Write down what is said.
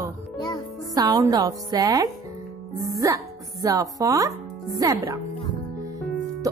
Sound of Z, Z, Z for zebra. तो।